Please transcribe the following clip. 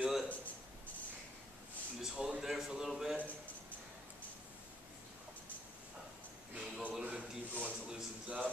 Feel it. And just hold it there for a little bit. And then we'll go a little bit deeper once it loosens up.